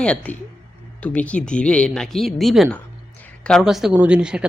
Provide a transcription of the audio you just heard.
ইয়াতি, তুমি কি দিবে নাকি দিবে না। কারোর কাছ থেকে কোনো জিনিস একটা।